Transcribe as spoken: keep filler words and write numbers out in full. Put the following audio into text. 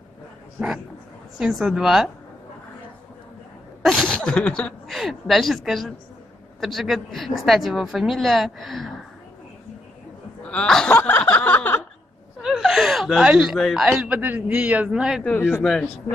семьсот два. Дальше скажет. Кстати, его фамилия... Даже не знаю. Аль, подожди, я знаю эту. Не знаешь.